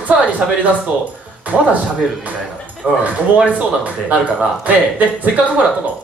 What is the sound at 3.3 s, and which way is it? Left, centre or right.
Speech, right.